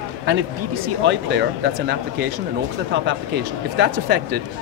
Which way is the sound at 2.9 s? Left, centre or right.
Centre.